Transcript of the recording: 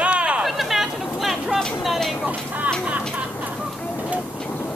I couldn't imagine a flat drop from that angle.